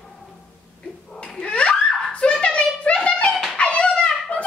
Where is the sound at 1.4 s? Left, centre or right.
Left.